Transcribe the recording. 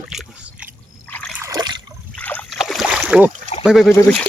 ও ভাই ভাই ভাই ভাই ভাই।